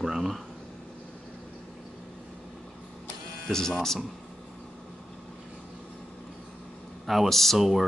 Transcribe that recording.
This is awesome. I was so worried.